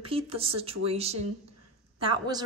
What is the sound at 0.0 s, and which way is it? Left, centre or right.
A woman's voice, right.